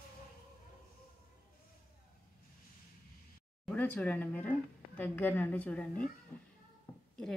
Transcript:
ఇప్పుడు చూడండి, మీరు దగ్గర నుండి చూడండి.